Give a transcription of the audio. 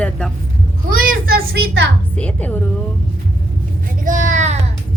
చేద్దాం. Who is the Sita? Sita ఎవరు? అదిగా.